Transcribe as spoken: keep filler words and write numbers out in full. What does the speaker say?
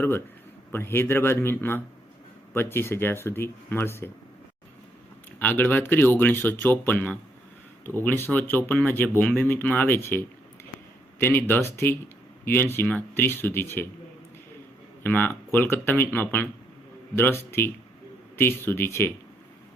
બરાબર? પણ હૈદરાબાદ મિન્ટમાં પચીસ હજાર સુધી મળશે. આગળ વાત કરીએ ઓગણીસો ચોપનમાં, તો ઓગણીસો ચોપનમાં જે બોમ્બે મિન્ટમાં આવે છે તેની દસથી યુએનસીમાં ત્રીસ સુધી છે. એમાં કોલકાતા મિન્ટમાં પણ દસથી ત્રીસ સુધી છે.